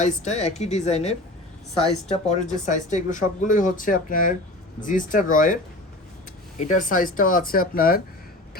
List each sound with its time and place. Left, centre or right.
0.0 s speech: left
6.6 s speech: left